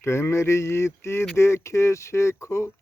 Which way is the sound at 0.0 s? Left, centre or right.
Left.